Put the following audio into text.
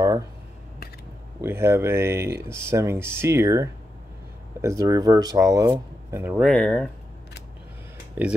We have a Simisear as the reverse holo, and the rare is